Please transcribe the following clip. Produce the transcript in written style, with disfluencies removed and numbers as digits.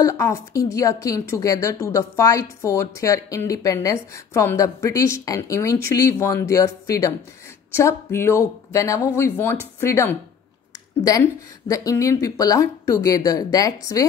Of India came together to the fight for their independence from the British and eventually won their freedom. जब लोग, whenever we want freedom, then the Indian people are together. That's why.